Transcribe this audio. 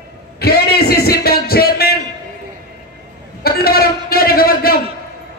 KDCC bank chairman, Gannavaram నియోజకవర్గం.